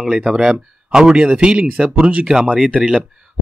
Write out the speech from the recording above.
தவிர அவருடைய அந்த ஃபீலிங்ஸை புரிஞ்சுக்கிற மாதிரியே தெரியல.